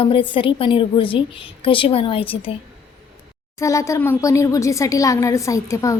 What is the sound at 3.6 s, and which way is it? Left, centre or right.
Speech, centre.